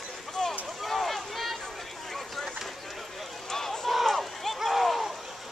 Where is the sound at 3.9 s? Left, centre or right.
Centre.